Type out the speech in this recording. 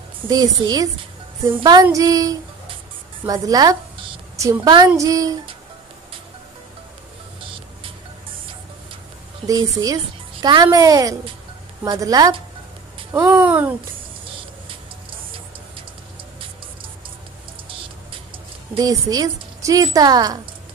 This is chimpanzee, मतलब chimpanzee. This is camel, मतलब ऊंट। This is cheetah.